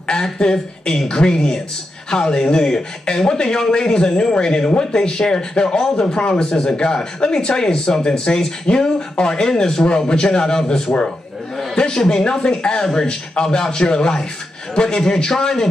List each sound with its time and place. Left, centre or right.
0.0 s a man's voice: left